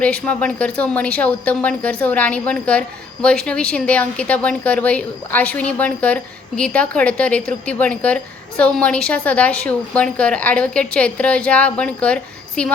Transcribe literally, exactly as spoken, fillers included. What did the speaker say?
रेश्मा बनकर, सौ मनीषा उत्तम बनकर, सौ राणी बनकर, वैष्णवी शिंदे, अंकिता बनकर, वै अश्विनी बनकर, गीता खडतरे, तृप्ती बनकर, सौ मनीषा सदाशिव बनकर, ॲडव्होकेट चैत्रजा बनकर, सीमा.